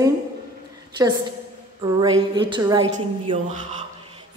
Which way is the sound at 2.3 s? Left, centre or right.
Centre.